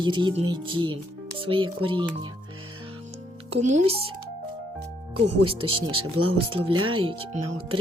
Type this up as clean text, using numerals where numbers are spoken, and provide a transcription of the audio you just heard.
Рідний дім, своє коріння. Комусь, когось точніше, благословляють на отримання.